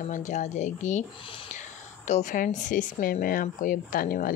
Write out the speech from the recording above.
समझ आ जाएगी। तो फ्रेंड्स, इसमें मैं आपको ये बताने वाली।